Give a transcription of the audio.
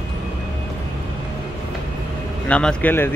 Nada más que les